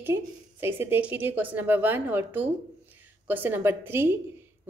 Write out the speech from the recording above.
ठीक है, सही से देख लीजिए क्वेश्चन नंबर 1 और 2। Question number 3।